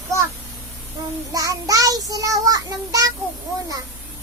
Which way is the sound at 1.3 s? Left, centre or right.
Right.